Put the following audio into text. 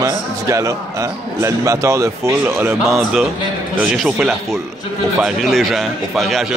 Du gala, hein? L'animateur de foule a le mandat de réchauffer la foule pour faire rire les gens, pour faire réagir.